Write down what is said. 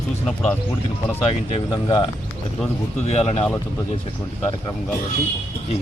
చూసినప్పుడు ఆ స్ఫూర్తిని కొనసాగించే విధంగా ప్రతిరోజు గుర్తు చేయాలనే ఆలోచనతో చేసేటువంటి కార్యక్రమం కాబట్టి ఈ.